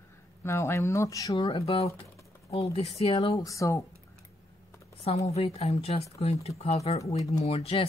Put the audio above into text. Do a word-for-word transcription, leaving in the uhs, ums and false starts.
Now I'm not sure about all this yellow, so some of it I'm just going to cover with more gesso.